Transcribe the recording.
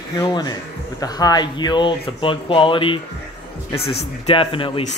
Killing it with the high yield, the bud quality. This is definitely